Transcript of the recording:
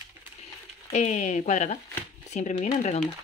Cuadrada. Siempre me viene en redonda.